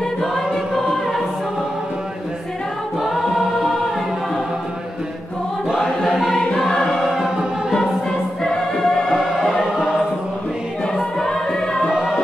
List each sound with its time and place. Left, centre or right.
0.7 s choir: centre
3.0 s choir: centre
5.8 s choir: centre
7.1 s choir: centre
8.5 s music: centre
9.2 s music: centre
11.2 s music: centre